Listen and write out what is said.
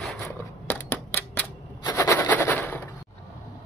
(no speech)